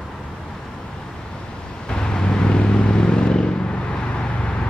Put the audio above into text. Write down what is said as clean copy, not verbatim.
(no speech)